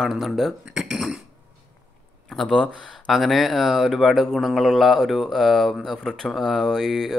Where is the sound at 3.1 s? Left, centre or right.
Centre.